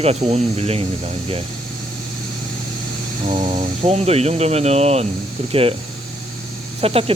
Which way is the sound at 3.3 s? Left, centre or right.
Right.